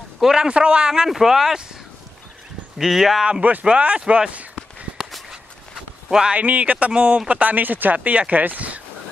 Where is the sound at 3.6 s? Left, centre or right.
Right.